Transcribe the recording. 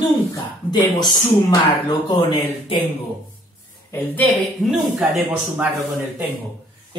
Nunca debo sumarlo con el tengo. El debe nunca debo sumarlo con el tengo.